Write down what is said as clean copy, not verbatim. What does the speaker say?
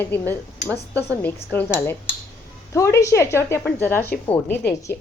अगदी मस्त असं मिक्स करून झालं आहे. थोडीशी याच्यावरती आपण जराशी फोडणी द्यायची.